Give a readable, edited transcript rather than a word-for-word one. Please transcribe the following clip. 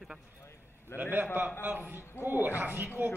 La mère par Arvico. Arvico.